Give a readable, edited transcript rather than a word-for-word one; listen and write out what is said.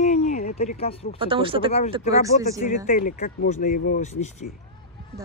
Не, это реконструкция. Потому что работа Церетели, как можно его снести? Да.